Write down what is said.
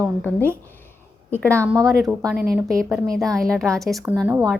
ఉంటుంది. ఇక్కడ అమ్మవారి రూపాన్ని నేను పేపర్ మీద ఇలా డ్రా చేసుకున్నాను.